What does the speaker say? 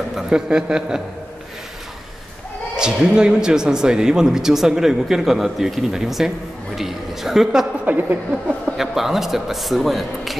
ったね。自分が43歳で今の道夫さんぐらい動けるかなっていう気になりません？無理でしょ。やっぱあの人やっぱすごいな。